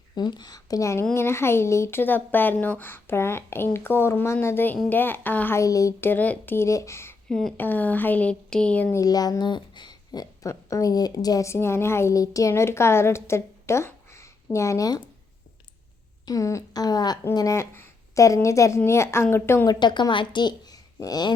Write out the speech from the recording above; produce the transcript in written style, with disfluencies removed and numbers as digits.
അപ്പോൾ ഞാനിങ്ങനെ ഹൈലൈറ്റർ തപ്പായിരുന്നു. അപ്പോഴാണ് എനിക്ക് ഓർമ്മ വന്നത് എന്റെ ഹൈലൈറ്റർ തീരെ ഹൈലൈറ്റ് ചെയ്യുന്നില്ല എന്ന് വിചാരിച്ച് ഞാൻ ഹൈലൈറ്റ് ചെയ്യണ ഒരു കളർ എടുത്തിട്ട് ഞാൻ ഇങ്ങനെ തിരഞ്ഞ് തിരഞ്ഞ് അങ്ങോട്ടും ഇങ്ങോട്ടൊക്കെ മാറ്റി.